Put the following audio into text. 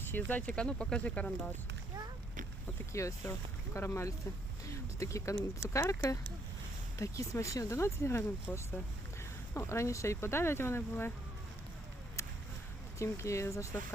Зайчик, а ну покажи карандаш. Отакі ось о, карамельці. Тут такі цукерки. Такі смачні, 11 гривень коштує. Ну, раніше і по 9 вони були. Тімки зайшли в.